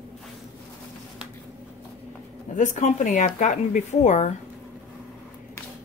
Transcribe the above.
Now this company I've gotten before.